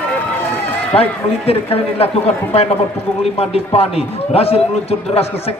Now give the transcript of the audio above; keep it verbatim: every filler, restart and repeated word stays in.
Baik melintir kali ini dilakukan pemain nomor punggung lima Dipani, berhasil meluncur deras ke sektor.